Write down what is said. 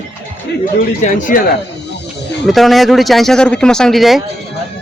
जोडीचे 80,000. मित्रांनो, या जोडीची 80,000 रुपये किंमत सांगलेली आहे.